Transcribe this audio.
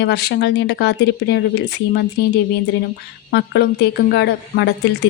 വർഷങ്ങൾ നീണ്ട കാത്തിരിപ്പിനൊടുവിൽ സീമന്തിനിയും രവീന്ദ്രനും മക്കളും തേക്കുംകാട് മഠത്തിൽ.